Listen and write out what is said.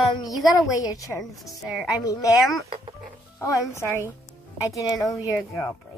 You gotta wait your turn, sir. I mean, ma'am. Oh, I'm sorry. I didn't know you were a girl.